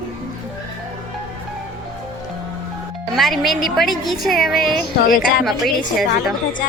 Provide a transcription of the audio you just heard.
મારી મહેંદી પડી ગઈ છે હવે. એક હાથમાં પડી છે હજી તો.